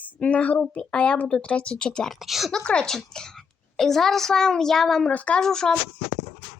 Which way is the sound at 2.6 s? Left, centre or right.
Centre.